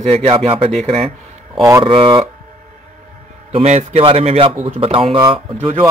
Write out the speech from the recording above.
जैसे कि आप यहाँ पे देख रहे हैं। और तो मैं इसके बारे में भी आपको कुछ बताऊंगा। जो जो।